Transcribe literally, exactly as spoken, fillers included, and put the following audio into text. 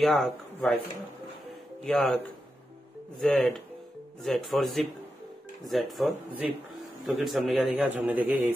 Yak, Y for yak, Z, Z for zip, Z for zip. तो kids हमने क्या देखा आज? हमने देखे।